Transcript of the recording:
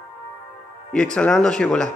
Y exhalando llevo las